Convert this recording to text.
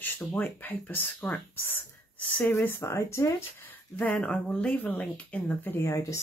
The white paper scraps series that I did, then I will leave a link in the video